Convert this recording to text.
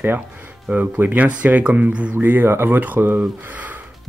Faire. Vous pouvez bien serrer comme vous voulez à votre.